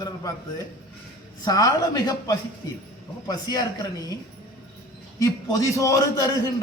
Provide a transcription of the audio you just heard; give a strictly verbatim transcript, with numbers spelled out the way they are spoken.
பார்த்து, சால மிக பசித்தீர், ரொம்ப பசியா இருக்கிற நீ, இப்பொதிசோறு தருகின்ற.